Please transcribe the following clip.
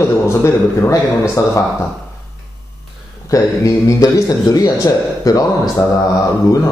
Lo devono sapere perché non è che non è stata fatta. Ok, l'intervista in teoria c'è, però non è stata, lui non